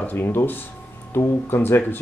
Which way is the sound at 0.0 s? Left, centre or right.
Left.